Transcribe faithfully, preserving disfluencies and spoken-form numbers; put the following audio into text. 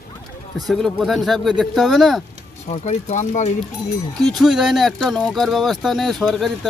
তো সেগুলো প্রধান সাহেবকে দেখতে হবে না? সরকারি ত্রাণ বা রিলিফ কিছু দিয়েছে? কিছুই দেয় না, একটা নৌকার ব্যবস্থা নেই সরকারি।